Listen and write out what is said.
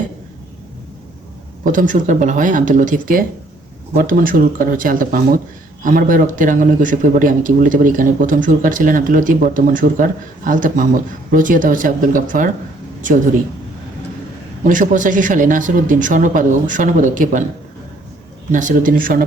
প্রথম সুরকার বলা হয় আব্দুল লতিফকে। বর্তমান সুরকার হচ্ছে আলতাফ মাহমুদ। আমার ভাই রক্তে রাঙানো 21শে ফেব্রুয়ারি আমি কি বলিতে পারি গানের প্রথম সুরকার ছিলেন আব্দুল লতিফ, বর্তমান সুরকার আলতাফ মাহমুদ। রচয়িতা হচ্ছে আব্দুল গাফফার চৌধুরী। 1985 সালে নাসিরউদ্দিন স্বর্ণপদক কে পান? নাসিরউদ্দিন স্বর্ণ।